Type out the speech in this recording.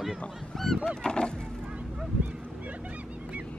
げた。